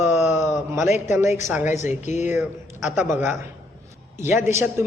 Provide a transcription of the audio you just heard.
मला एक त्यांना एक सांगायचं आहे की आता बघा, या देशात तुम्ही.